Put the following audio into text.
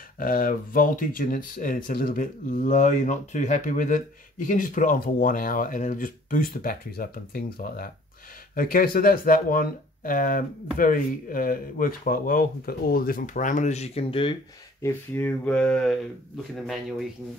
voltage and it's a little bit low, you're not too happy with it, you can just put it on for 1 hour and it'll just boost the batteries up and things like that. Okay, so that's that one. Works quite well. We've got all the different parameters you can do. If you look in the manual, you can